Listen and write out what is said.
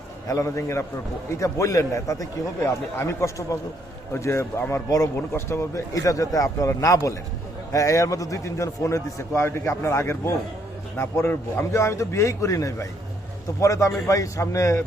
Helena Jahangir আপনার বউ, এটা বললেন না, তাতে কি হবে? আমি কষ্ট পাবো, ওই যে আমার বড় বোন কষ্ট পাবে, এটা যাতে আপনারা না বলেন। হ্যাঁ, এর মধ্যে দুই তিনজন ফোনে দিছে, এটা কি আপনার আগের বউ না পরের বউ? আমি তো বিয়েই করি নাই ভাই। তো পরে তো আমি ভাই সামনে।